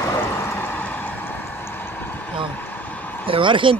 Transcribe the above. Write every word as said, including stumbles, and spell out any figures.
No. Argentina.